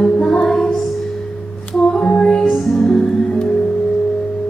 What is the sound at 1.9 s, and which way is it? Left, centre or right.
Music, left.